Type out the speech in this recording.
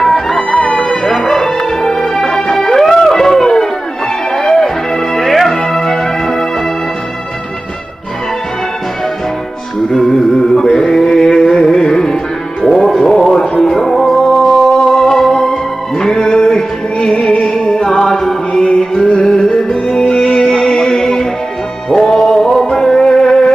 鶴瓶おとじの夕日が沈み。